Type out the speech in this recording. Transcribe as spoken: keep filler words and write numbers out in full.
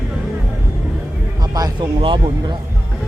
เอาไปส่งล้อหมุนไปแล้ว